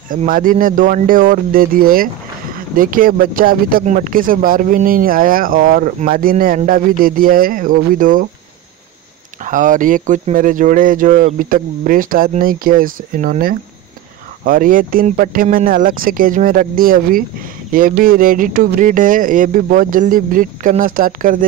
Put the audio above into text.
मादी ने 2 अंडे और दे दिए हैं। देखिए बच्चा अभी तक मटके से बाहर भी नहीं आया और मादी ने अंडा भी दे दिया है, वो भी 2। और ये कुछ मेरे जोड़े जो अभी तक ब्रीड स्टार्ट नहीं किया इन्होंने। और ये 3 पट्टे मैंने अलग से केज में रख दिए अभी। ये भी ready to breed है, ये भी बहुत जल्दी ब्रीड करना स्टार्ट कर दे।